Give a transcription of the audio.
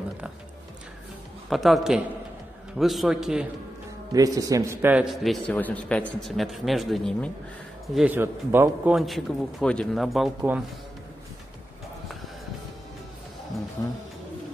Потолки высокие, 275-285 сантиметров между ними. Здесь вот балкончик, выходим на балкон. Угу.